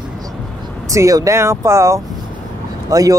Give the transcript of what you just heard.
to your downfall or your